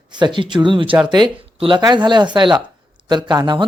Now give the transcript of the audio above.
सखी चिडून विचारते, तुला काय झालंय हसायला? तर कान्हा.